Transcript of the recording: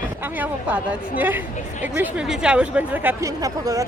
A miało padać, nie? Jakbyśmy wiedziały, że będzie taka piękna pogoda.